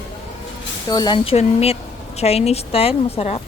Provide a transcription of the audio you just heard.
Ito, luncheon meat. Chinese style, masarap.